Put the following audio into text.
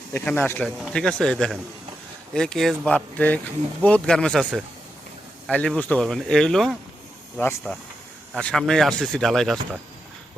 এখানে আসলেন, ঠিক আছে। এই দেখেন AKS বারটেক বহুত গার্মেন্টস আছে, আইলে বুঝতে পারবেন। এই হলো রাস্তা, আর সামনে RCC ঢালাই রাস্তা।